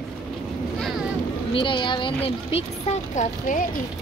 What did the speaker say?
Mira, ya venden pizza, café y